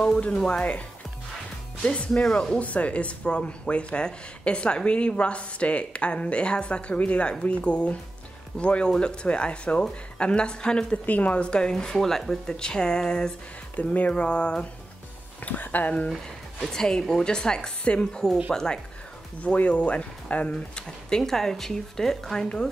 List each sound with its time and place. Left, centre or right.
0.5 s speech: left
11.1 s speech: left; by 13.3 s centre
13.7 s speech: left
15.4 s speech: left
16.6 s speech: centre
18.5 s speech: centre
19.4 s speech: left
21.2 s speech: centre